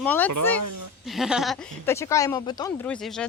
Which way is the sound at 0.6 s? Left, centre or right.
Right.